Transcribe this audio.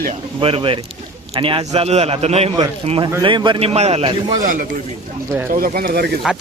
बरं बरं आणि आज चालू झाला आता नोव्हेंबर, नोव्हेंबर निम्मा झाला आता. निम्मा झाला तो बी. 14-15 तारखेला. आता.